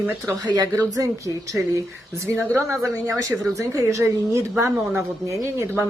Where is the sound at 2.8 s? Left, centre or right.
Right.